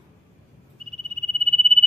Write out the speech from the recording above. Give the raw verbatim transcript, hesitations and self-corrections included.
(no speech)